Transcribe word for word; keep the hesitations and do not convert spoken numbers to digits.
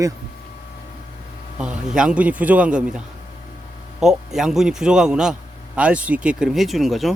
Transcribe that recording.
아, 양분이 부족한 겁니다. 어, 양분이 부족하구나 알 수 있게끔 해주는 거죠.